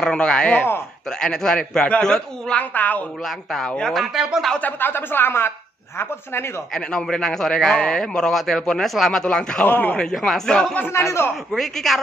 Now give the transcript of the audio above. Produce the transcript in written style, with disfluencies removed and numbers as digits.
Ngono kae. Terus enek tulisane badut Badut ulang tahun. Ulang tahun. Ya tak telepon, tak ucapi selamat. Lah aku seneni to. Enek nomor nang sore kae, moro kok teleponnya selamat ulang tahun ngono ya masuk. Lah aku kok seneni to? Kuwi iki karo.